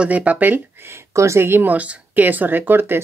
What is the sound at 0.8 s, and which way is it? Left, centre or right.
Speech, right.